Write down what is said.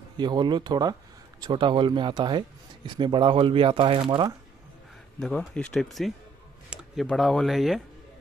ये होल थोड़ा छोटा होल में आता है, इसमें बड़ा होल भी आता है हमारा। देखो इस टाइप से ये बड़ा होल है ये।